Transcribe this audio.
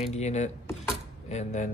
in it, and then